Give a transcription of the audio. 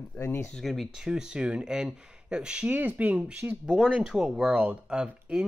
Anisu is going to be 2 soon, and she's born into a world of